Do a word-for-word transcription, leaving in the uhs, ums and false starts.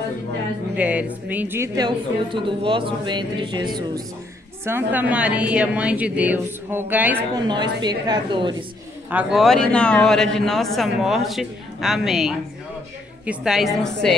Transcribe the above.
Mulheres, bendito é o fruto do vosso ventre, Jesus. Santa Maria, Mãe de Deus, rogai por nós, pecadores, agora e na hora de nossa morte. Amém. Que estais no céu.